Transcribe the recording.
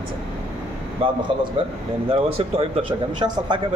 بعد ما اخلص برد، لأن ده لو سبته هيفضل شغال مش هيحصل حاجة.